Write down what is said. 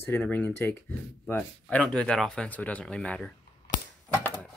Hitting the ring intake, but I don't do it that often, so it doesn't really matter. But